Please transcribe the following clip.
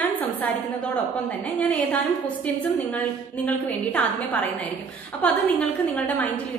ഞാൻ സംസാരിക്കുന്നതോടൊപ്പം തന്നെ ഞാൻ ഏതാനും ക്വസ്റ്റ്യൻസും നിങ്ങൾക്ക് വേണ്ടിയിട്ട് ആദ്യമേ പറയുന്നതായിരിക്കും. അപ്പൊ അത് നിങ്ങൾക്ക് നിങ്ങളുടെ മൈൻഡിൽ